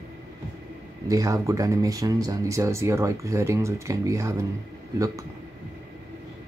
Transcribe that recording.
They have good animations, and these are the Crroid settings which can be having look.